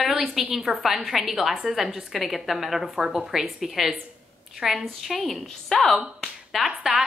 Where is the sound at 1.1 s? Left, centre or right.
Centre.